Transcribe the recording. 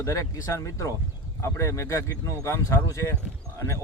દરેક કિસાન મિત્રો, આપણે મેગા કીટનું કામ સારું છે અને.